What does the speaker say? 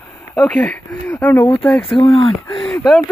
Okay, I don't know what the heck's going on, but I don't